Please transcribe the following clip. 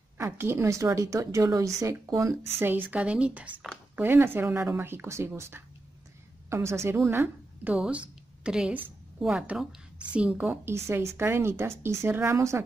Aquí nuestro arito yo lo hice con 6 cadenitas. Pueden hacer un aro mágico si gustan. Vamos a hacer 1, 2, 3, 4, 5 y 6 cadenitas y cerramos aquí.